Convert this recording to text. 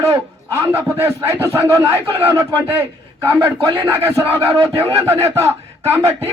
ఆంధ్రప్రదేశ్ రైతు సంఘం నాయకులుగా ఉన్నటువంటి కామ్రేడ్ కొల్లి నాగేశ్వరరావు గారు, దివంగత నేత కామ్రేడ్ టి.